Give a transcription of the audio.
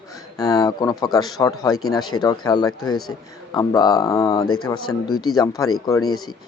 কোনো প্রকার শর্ট হয় কিনা সেটাও খেয়াল রাখতে হয়েছে। আমরা দেখতে পাচ্ছেন দুইটি জাম্পারই করে নিয়েছি।